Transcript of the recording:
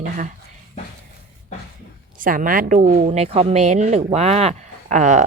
นะคะ สามารถดูในคอมเมนต์หรือว่า